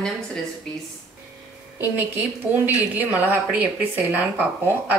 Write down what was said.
Recipes. இன்னைக்கு பூண்டு இட்லி மிளகாப்பொடி எப்படி செய்யலான்னு பார்ப்போம்.